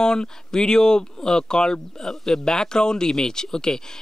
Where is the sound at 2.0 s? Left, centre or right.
Centre.